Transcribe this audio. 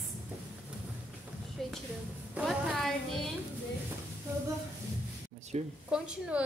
Deixa eu ir tirando. Boa tarde. Mais firme? Continuando.